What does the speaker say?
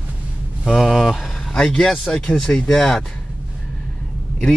I guess I can say that it